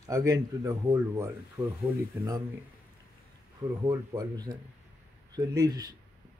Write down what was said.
Again to the whole world, for whole economy, for whole pollution. So leaves.